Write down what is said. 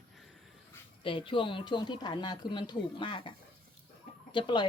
แต่ช่วงที่ผ่านมาคือมันถูกมากอะ จะปล่อย